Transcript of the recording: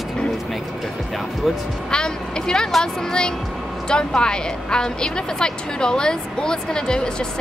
You can always make it perfect afterwards. If you don't love something, don't buy it. Even if it's like $2, all it's going to do is just sit.